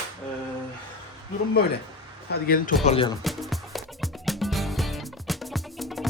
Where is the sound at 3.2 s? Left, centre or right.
Centre.